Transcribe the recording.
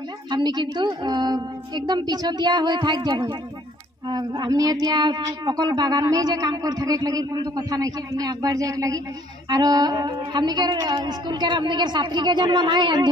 हमनी কিন্তু একদম পিছতিয়া হয়ে থাক যাব। আমি এতিয়া অকল বাগান में যে কাম কৰি থাকে লাগি কোনো কথা নাই, আমি আগবাঢ় যাই লাগি। আৰু हमनी के स्कूल के हमनी के ছাত্ৰী কেইজনমান আহে।